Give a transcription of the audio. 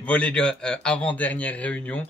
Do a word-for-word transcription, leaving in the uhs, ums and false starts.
Bon les gars, euh, avant-dernière réunion.